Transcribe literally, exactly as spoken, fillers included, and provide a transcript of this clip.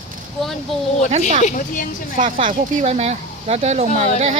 กลัวมันบูด งั้นฝาก มื้อเที่ยงใช่ไหม ฝากฝากพวกพี่ไว้ไหมแล้วได้ลงมาแล้วได้ให้